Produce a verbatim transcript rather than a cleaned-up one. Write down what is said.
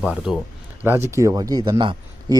ಬಾರದು. ರಾಜಕೀಯವಾಗಿ ಇದನ್ನು ಈ.